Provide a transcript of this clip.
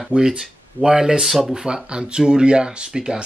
with wireless subwoofer and two rear speakers.